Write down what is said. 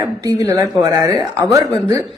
டிவில எல்லாம் இப்ப வராரு. அவர் வந்து